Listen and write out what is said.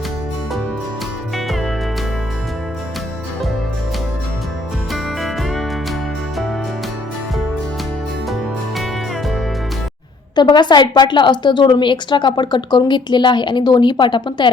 तर बघा, साईड पार्टला अस्तर जोडून मी एक्स्ट्रा कापड कट करून घेतलेला आहे आणि दोन्ही पार्ट आपण तयार.